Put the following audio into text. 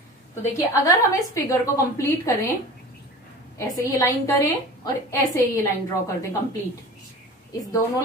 तो देखिए अगर हम इस फिगर को कंप्लीट करें, ऐसे ये लाइन करें और ऐसे ये लाइन ड्रॉ कर दें कंप्लीट, इस दोनों।